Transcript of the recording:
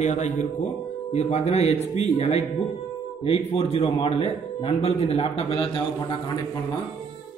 தான் இருக்கும். இது பார்த்தீங்கன்னா HP EliteBook 840 model. நண்பர்களுக்கு இந்த லேப்டாப் ஏதாவது தேவைப்பட்டால் கான்டாக்ட் பண்ணலாம்.